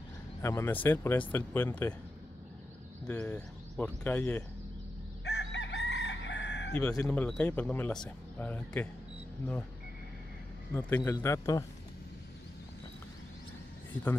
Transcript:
Amanecer, por ahí está el puente de por calle. Iba a decir el nombre de la calle, pero no me la sé. Para que no tenga el dato. Y están